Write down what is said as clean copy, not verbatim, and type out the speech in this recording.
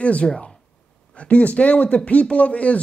Israel? Do you stand with the people of Israel?